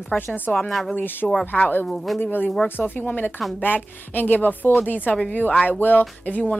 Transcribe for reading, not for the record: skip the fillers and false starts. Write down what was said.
Impressions, so I'm not really sure of how it will really, really work. So if you want me to come back and give a full detailed review, I will. If you want